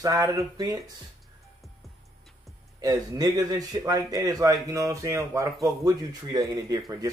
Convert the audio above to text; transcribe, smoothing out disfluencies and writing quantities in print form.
Side of the fence, as niggas and shit like that, it's like, you know what I'm saying? Why the fuck would you treat her any different? Just